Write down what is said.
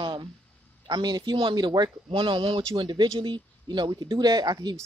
I mean, if you want me to work one-on-one with you individually, you know, we could do that. I could give you